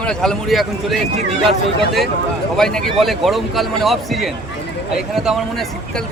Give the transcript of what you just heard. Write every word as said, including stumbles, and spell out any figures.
আমরা ঝালমুড়ি এখন চলে এসেছি দীঘার সৈকতে। সবাই নাকি বলে গরমকাল মানে অফ সিজন, আর এখানে তো আমার মনে হয় শীতকাল।